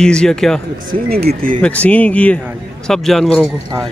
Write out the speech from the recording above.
या क्या? वैक्सीन ही की थी। वैक्सीन ही की है? हाँ। सब जानवरों को? हाँ।